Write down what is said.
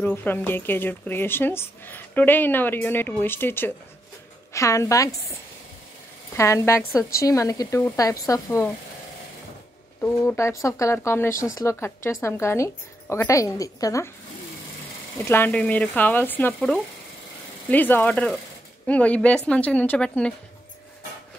From AK Jute Creations. Today in our unit we stitch handbags. Handbags వచ్చి మనకి two types of colour కాంబినేషన్స్లో cut చేసాం, కానీ ఒకటే అయింది కదా. ఇట్లాంటివి మీరు కావాల్సినప్పుడు ప్లీజ్ ఆర్డర్. ఇంకో ఈ బేస్ మంచిగా నించోబెట్టండి.